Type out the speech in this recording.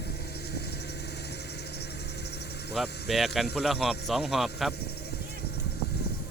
ครับแบกกันพุละหอบสองหอบครับ